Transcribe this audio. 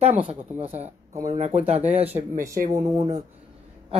Estamos acostumbrados a, como en una cuenta anterior, me llevo un 1.